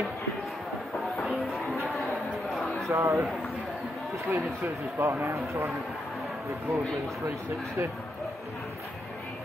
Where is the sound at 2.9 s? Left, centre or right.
Right.